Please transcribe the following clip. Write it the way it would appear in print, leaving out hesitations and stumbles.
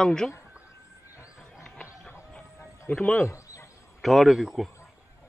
중? 엄청 많아요. 저 아래도 있고.